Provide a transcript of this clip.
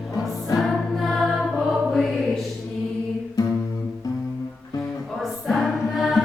Осанна вовишніх. Осанна.